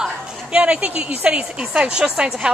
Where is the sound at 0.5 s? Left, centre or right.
Right.